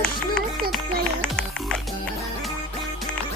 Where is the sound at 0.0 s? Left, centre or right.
Centre.